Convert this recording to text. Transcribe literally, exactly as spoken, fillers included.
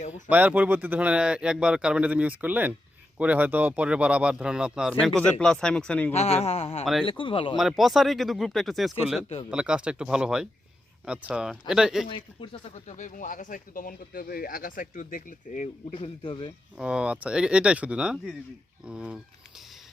বা এর পরিবর্তে ধরেন এ- একবার কার্বনডাজিম ইউজ করলেন, করে হয়তো পরের বার আবার ধরেন আপনার mancozeb plus সাইমোক্সানিন গ্রুপের হ্যাঁ হ্যাঁ হ্যাঁ মানে দিলে খুবই ভালো হয়। মানে পসারই কিন্তু গ্রুপটা একটু চেঞ্জ করলেন, করতে হবে। তাহলে কাজটা একটু ভালো হয়। আচ্ছা, এটা এ- সবসময় একটু পরিচর্যা করতে হবে এবং আগাছা একটু দমন করতে হবে, আগাছা একটু দেখলে এ, উঠে ফেলে দিতে হবে। ও আচ্ছা, এ- এটাই শুধু না? জি জি জি। হুম।